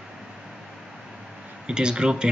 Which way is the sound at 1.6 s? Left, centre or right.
Centre.